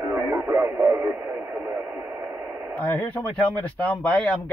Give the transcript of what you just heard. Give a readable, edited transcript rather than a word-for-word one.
I hear somebody tell me to stand by. I'm